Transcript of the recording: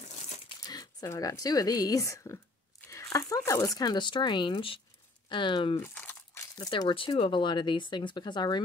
So I got two of these. I thought that was kind of strange, that there were two of a lot of these things, because I